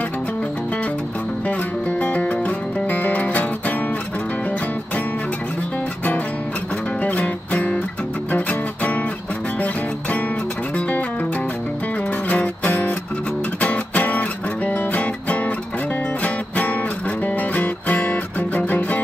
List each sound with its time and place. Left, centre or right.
1.9 s music: left
7.0 s music: left
12.3 s music: left